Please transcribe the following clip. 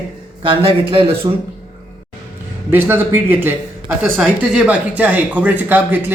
कांदा घेतला आहे, लसूण, बेसनाचं पीठ घेतलं आहे. आता साहित्य जे बाकीचे आहे, खोबऱ्याचे काप घेतले.